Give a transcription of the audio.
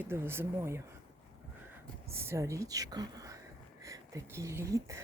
Відео зимою. Ця річка, такий лід.